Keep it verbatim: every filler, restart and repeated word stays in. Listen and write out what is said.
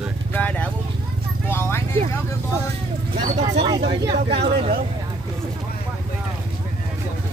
Về để bỏ anh em kéo cao cao lên được không?